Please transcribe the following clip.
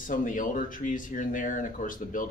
Some of the older trees here and there, and of course the building.